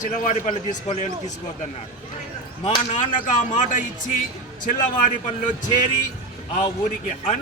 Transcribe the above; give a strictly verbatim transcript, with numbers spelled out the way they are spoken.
చిల్లవారిపల్లి తీసుకోలేని తీసుకోవద్దన్నాడు. మా నాన్నకు ఆ మాట ఇచ్చి చిల్లవారిపల్లిలో చేరి ఆ ఊరికి.